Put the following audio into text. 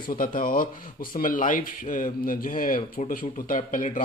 होता था और उस समय लाइव जो है फ़ोटोशूट होता है, पहले।